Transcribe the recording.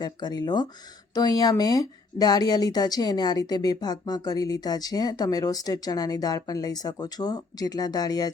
કરી લો. તો અહીંયા મેં દાળિયા લીધા છે, એને આ રીતે બે ભાગમાં કરી લીધા છે. તમે રોસ્ટેડ ચણાની દાળ પણ લઈ શકો છો. જેટલા દાળિયા